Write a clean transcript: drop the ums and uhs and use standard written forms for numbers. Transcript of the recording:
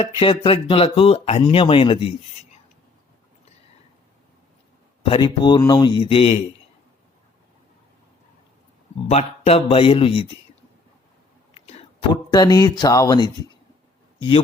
క్షేత్రజ్ఞులకు అన్యమైనది ఇది. పరిపూర్ణం ఇదే, బట్ట బయలు ఇది, పుట్టని చావనిది.